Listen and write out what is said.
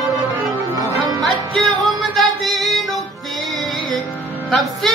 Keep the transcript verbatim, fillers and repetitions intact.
محمد کې هم د دې نقطې. تفسیر.